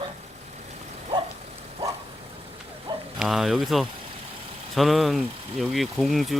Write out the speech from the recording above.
아, 여기서 저는 여기 공주.